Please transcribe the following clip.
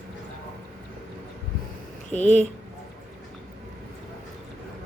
โอเค